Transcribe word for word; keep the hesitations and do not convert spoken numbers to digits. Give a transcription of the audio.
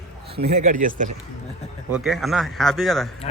నేనే కట్ చేస్తాను. ఓకే అన్న, హ్యాపీ కదా?